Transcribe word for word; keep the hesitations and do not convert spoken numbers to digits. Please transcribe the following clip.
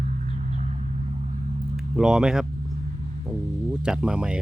รอไหมครับ โอ้โหจัดมาใหม่